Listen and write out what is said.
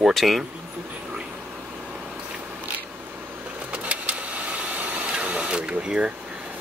14. Turn off the radio here.